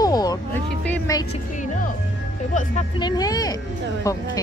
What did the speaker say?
And she's being made to clean up. So what's happening here? Pumpkin.